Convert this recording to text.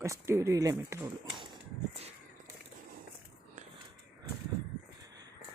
കഷ്ടി 1 കിലോമീറ്ററുള്ളൂ.